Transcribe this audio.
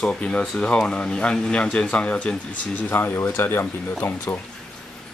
锁屏的时候呢，你按音量键上下键，其实它也会在亮屏的动作。